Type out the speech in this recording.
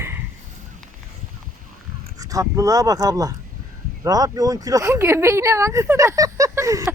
Şu tatlılığa bak abla. Rahat bir 10 kilo. Göbeğine baksana.